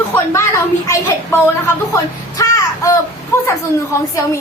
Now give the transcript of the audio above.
ทุกคนบ้านเรามี iPad Pro นะครับทุกคนถ้าผู้สนับสนุนของ Xiaomi.